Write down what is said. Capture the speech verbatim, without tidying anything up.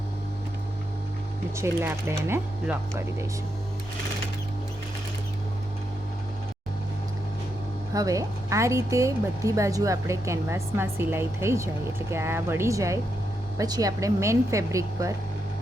છેલ્લે આપણે એને લોક કરી દઈશું. હવે આ રીતે બધી બાજુ આપણે કેનવાસમાં સિલાઈ થઈ જાય, એટલે કે આ વળી જાય, પછી આપણે મેઇન ફેબ્રિક પર.